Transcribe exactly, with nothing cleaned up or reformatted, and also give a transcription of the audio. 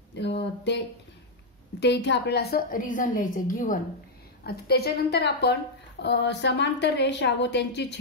ते ते इथे आपल्याला असं रिझन लिहायचं, गिवन. आता त्याच्यानंतर आपण समांतर रेषा व त्यांची.